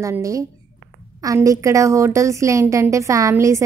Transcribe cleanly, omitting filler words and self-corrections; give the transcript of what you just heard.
అండి. అండ్ ఇక్కడ హోటల్స్లో ఏంటంటే ఫ్యామిలీస్.